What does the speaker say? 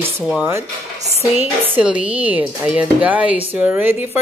This one, Saint Celine. Ayan guys, we're ready for